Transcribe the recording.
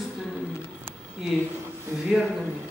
И верными.